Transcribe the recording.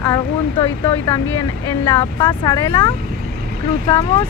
Algún toy toy también en la pasarela. Cruzamos.